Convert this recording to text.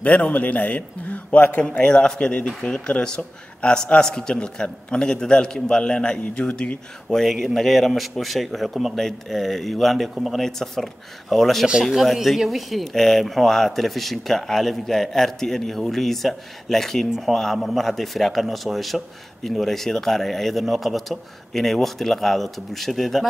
Beena uma malaynayeen, waa kan ayadaa afkeeda idinkaga qirayso aas-aaskii channelkan. Annaga dadaalkii un baan leenahay iyo juhdigii. Way naga yara mashquushay, waxay ku maqnayd Uganda, ku maqnayd safar howlo shaqay u aaday. Shaqadii Iyo wixii. Muxuu ahaa telefishinka caalamiga ee RTN iyo howlihiisa. Laakiin muxuu ahaa, marmar hadday firaaqa noo soo hesho in wareysyada qaar ay ayada noo qabato, inay waqti la qaadato bulshadeeda.